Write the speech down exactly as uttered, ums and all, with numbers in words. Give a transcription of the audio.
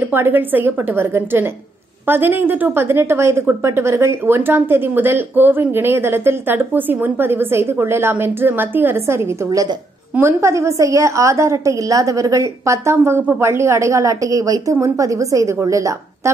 ஏற்பாடுகள் செய்யப்பட்டு வருகின்றன. பதினைந்து டு பதினெட்டு வயதுக்குட்பட்டவர்கள் ஒன்றாம் தேதி முதல் கோவின் இணையதளத்தில் தடுப்பூசி முன்பதிவு செய்து கொள்ளலாம் என்று மத்திய அரசு அறிவித்துள்ளது. முன்பதிவு செய்ய ஆதார் அட்டை இல்லாதவர்கள் பத்தாம் வகுப்பு பள்ளி அடையாள அட்டையை வைத்து முன்பதிவு செய்து கொள்ளலாம்.